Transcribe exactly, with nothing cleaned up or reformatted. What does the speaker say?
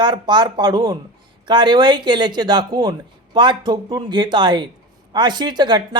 पार पाडून कार्यवाही केल्याचे दाखवून पाठ थोपटून घेत आहेत. अशीच घटना.